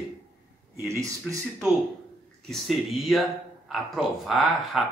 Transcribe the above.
Ele explicitou que seria aprovar